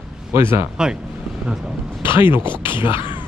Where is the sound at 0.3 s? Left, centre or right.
Right.